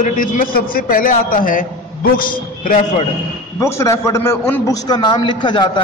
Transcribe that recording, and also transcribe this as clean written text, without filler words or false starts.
में सबसे पहले आता है books referred. Books referred में उन बुक्स का नाम लिखा जाता।